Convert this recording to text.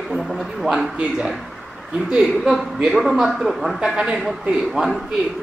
কোনো কোনো দিন 1K যায়, কিন্তু এগুলো বেরোনো মাত্র ঘন্টাখানের মধ্যে 1K।